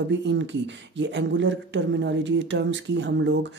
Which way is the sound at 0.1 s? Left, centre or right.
Right.